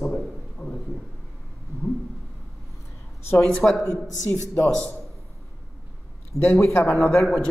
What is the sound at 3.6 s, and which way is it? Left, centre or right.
Speech, left.